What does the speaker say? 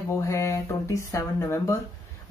वो है 27 नवंबर।